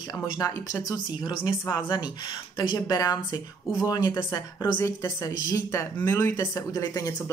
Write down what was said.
A možná i předsudcích, hrozně svázaný. Takže beránci, uvolněte se, rozjeďte se, žijte, milujte se, udělejte něco.